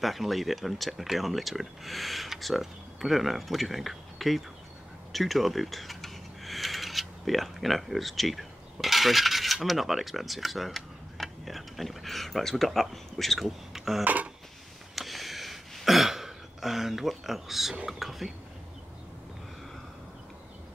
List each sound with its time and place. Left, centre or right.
0.0 s speech: centre
13.7 s a sound: centre
14.0 s drawer open or close: right
15.0 s a sound: centre
15.8 s throat clearing: centre
17.1 s speech: centre